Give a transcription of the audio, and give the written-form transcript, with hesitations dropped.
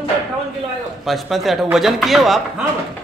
58 kilo आएगा। 55 से 58। वजन किए हो आप? हाँ।